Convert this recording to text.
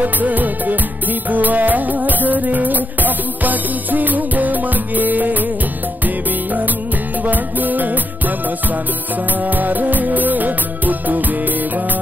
තිබු ආදරේ අප්පච්චි නුඹ මගේ දෙවියන් වගේ හැම සංසාරයේ පුතු වේවා.